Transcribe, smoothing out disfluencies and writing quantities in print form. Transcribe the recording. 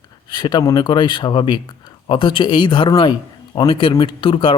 সেটা মনে করাই স্বাভাবিক। অথচ এই ধারণাই অনেকের মৃত্যুর কারণ।